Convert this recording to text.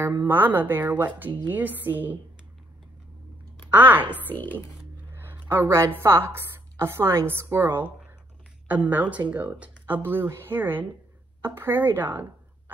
Mama bear, what do you see? I see a red fox, a flying squirrel, a mountain goat, a blue heron, a prairie dog,